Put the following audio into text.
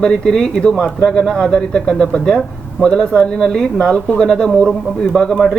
ಬರಿತೀರಿ? ಇದು ಮಾತ್ರಾಗಣ ಆಧಾರಿತ ಕಂದ ಪದ್ಯ. ಮೊದಲ ಸಾಲಿನಲ್ಲಿ 4 ಗಣದ 3 ವಿಭಾಗ ಮಾಡ್ರಿ.